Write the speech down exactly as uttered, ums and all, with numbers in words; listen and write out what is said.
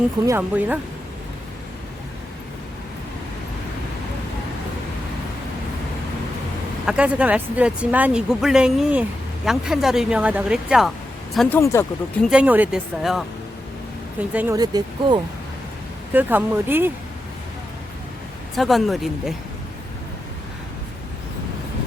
곰이 안 보이나? 아까 제가 말씀드렸지만 이 고블랭이 양탄자로 유명하다 그랬죠? 전통적으로 굉장히 오래됐어요. 굉장히 오래됐고 그 건물이 저 건물인데.